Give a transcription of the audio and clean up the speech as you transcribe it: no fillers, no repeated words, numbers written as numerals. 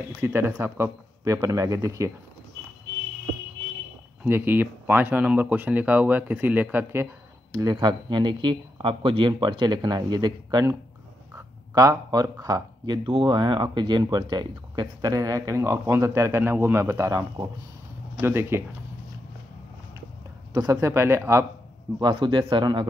इसी तरह से आपका पेपर में आ गया। देखिए ये 5वां नंबर क्वेश्चन लिखा हुआ है, किसी लेखक के लेखक यानी कि आपको जीवन परिचय लिखना है। ये देखिए कर्ण का और खा, ये दो हैं आपके जीवन परिचय। इसको कैसे तरह तैयार करेंगे और कौन सा तैयार करना है वो मैं बता रहा हूँ आपको। जो देखिए, तो सबसे पहले आप वासुदेव शरण।